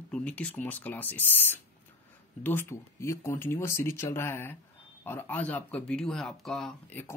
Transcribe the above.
To Nitish Kumar classes. दोस्तों ये continuous series चल रहा है और आज आपका वीडियो है आपका।